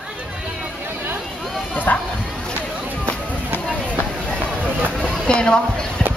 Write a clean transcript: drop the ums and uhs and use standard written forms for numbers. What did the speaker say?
¿Ya está? Que no vamos.